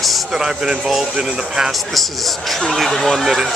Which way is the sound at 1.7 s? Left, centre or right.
Centre.